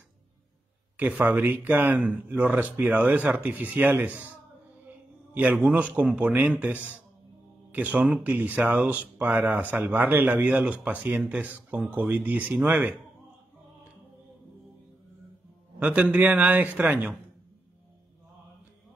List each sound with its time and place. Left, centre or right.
0.9 s speech: centre
5.3 s speech: centre
15.8 s speech: centre